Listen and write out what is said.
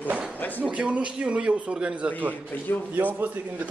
Nu, că eu nu știu, nu eu sunt organizator. Păi eu am fost invitat.